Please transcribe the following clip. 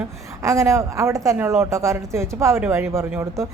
അങ്ങനെ അവിടെ തന്നെയുള്ള ഓട്ടോക്കാരുടെ അടുത്ത് ചോദിച്ചപ്പോൾ അവർ വഴി പറഞ്ഞു കൊടുത്തു.